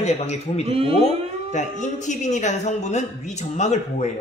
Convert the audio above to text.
예방에 도움이 되고, 일단 인티빈이라는 성분은 위 점막을 보호해요.